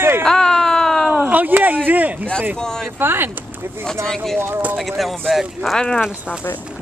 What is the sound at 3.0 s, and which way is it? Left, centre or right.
Speech, right.